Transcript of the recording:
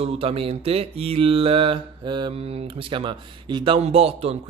Assolutamente. Il, come si chiama? Il down button.